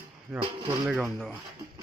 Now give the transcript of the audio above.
Jo, kur legenda.